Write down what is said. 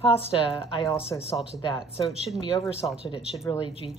Pasta, I also salted that. So it shouldn't be over salted. It should really be